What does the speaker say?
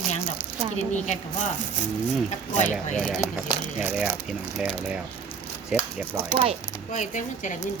หยังดอกกินนี่กันก็ว่า ได้แล้วได้แล้วนะครับแล้วแล้วพี่น้องแล้วแล้วเสร็จเรียบร้อย ก้อย ก้อยแต่มันจะได้เงิน